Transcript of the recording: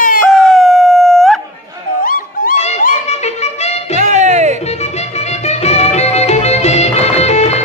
¡Dale!